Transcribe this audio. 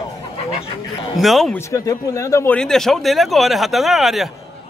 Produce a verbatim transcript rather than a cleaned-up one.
Não, escanteio pro Leandro Amorim deixar o dele agora, já tá na área.